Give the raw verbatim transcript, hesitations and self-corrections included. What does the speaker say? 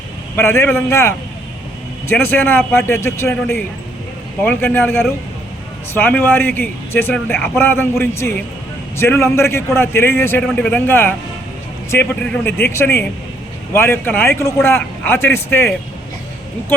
మరి అదేవిధంగా జనసేన పార్టీ అధ్యక్షుడైనటువంటి పవన్ కళ్యాణ్ గారు స్వామివారికి చేసినటువంటి అపరాధం గురించి జనులందరికీ కూడా తెలియజేసేటువంటి విధంగా చేపట్టినటువంటి దీక్షని వారి యొక్క నాయకులు కూడా ఆచరిస్తే ఇంకో.